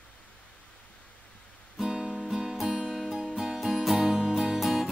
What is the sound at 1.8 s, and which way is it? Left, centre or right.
Music, centre.